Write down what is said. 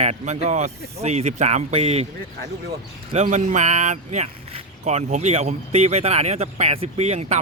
มันก็ 43 ปี ไม่ได้ถ่ายรูปเลยว่ะ แล้วมันมาเนี่ย ก่อนผมอีกอะผมตีไปตลาดนี้น่าจะ 80 ปีอย่างต่ำ